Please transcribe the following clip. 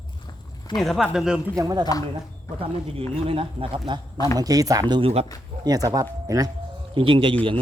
เนี่ยสภาพเดิมๆที่ยังไม่ได้ทำเลยนะพอทำนี่จะอยู่อย่างนู้นเลยนะครับนะเหมือนK3ดูครับเนี่ยสภาพเห็นไหมจริงๆจะอยู่อย่างนู้น